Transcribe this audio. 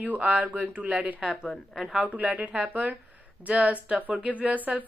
You are going to let it happen. And how to let it happen? Just forgive yourself.